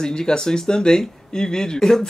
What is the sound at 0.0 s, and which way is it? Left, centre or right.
Speech, centre.